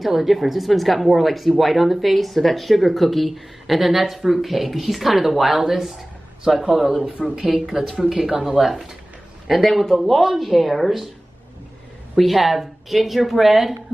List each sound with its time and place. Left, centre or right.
0.0 s speech: centre
8.5 s speech: centre
9.7 s a man's voice: centre
12.2 s speech: centre